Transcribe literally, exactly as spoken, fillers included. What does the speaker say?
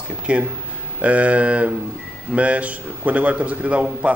Que é pequeno, uh, mas quando agora estamos a querer dar um passo.